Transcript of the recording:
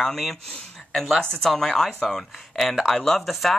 Me unless it's on my iPhone. And I love the fact